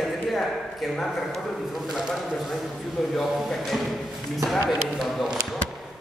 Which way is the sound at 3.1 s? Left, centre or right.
Centre.